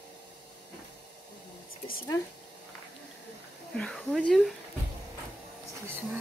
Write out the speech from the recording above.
Спасибо. Проходим. Здесь у нас.